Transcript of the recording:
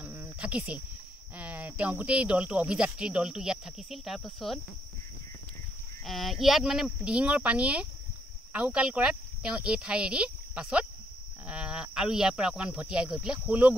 থাকিছিল। তেওঁ গোটেই দলটো, অভিযাত্ৰী দলটো ইয়াত থাকিছিল। তাৰপাছত ইয়াত মানে দিহিঙৰ পানীয়ে আহুকাল কৰাত তেওঁ এই ঠাই এৰি পাছত আৰু ইয়াৰ পৰা অকণমান ভটিয়াই গৈ পেলাই।